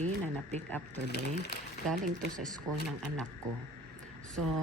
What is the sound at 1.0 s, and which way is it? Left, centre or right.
Speech, left.